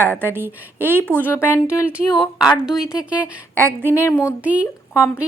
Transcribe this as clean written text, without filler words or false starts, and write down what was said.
তাড়াতাড়ি। এই পুজো প্যান্ডেলটিও আর 2 থেকে 1 দিনের মধ্যেই কমপ্লিট।